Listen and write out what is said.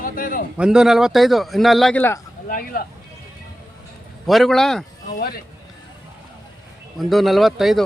1.45. ಇನ್ನೂ ಅಲ್ಲಾಗಿಲ್ಲ. ಹೋರಿಗಳ 1.45.